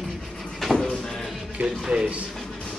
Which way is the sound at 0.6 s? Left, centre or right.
Centre.